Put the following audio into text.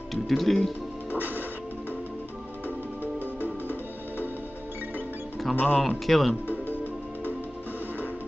Do-do-do. Come on, kill him.